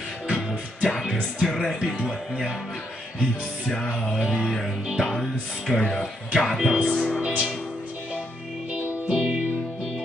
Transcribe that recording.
Кому в тягость рэп и блатняк и вся ориентальская гадость.